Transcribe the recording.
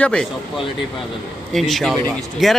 যাবে? সব কোয়ালিটি পাওয়া যাবে। ইনশাআল্লাহ।